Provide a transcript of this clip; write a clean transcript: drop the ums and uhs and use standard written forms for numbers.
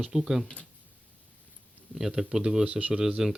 Штука. Я так подивився, що резинка.